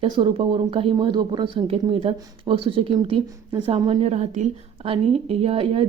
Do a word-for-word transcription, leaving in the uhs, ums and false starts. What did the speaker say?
स्वरूपावरून काही महत्त्वपूर्ण संकेत मिळतात. वस्तूच्या किमती सामान्य राहतील आणि या या.